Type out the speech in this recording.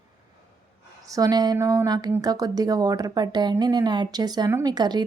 So నాకు ఇంకా కొద్దిగా వాటర్ పట్టాయండి, నేను యాడ్ చేశాను. మీ కర్రీ.